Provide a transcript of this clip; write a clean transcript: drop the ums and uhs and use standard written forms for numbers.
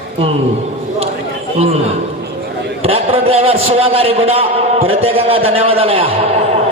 Tractor driver Shiva గారికి కూడా ప్రత్యేకంగా ధన్యవాదాలయ్యా.